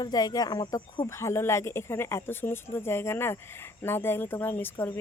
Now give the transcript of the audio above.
জায়গা আমার তো খুব ভালো লাগে। এখানে এত সুন্দর সুন্দর জায়গা না না দেখলে তোমরা মিস করবে।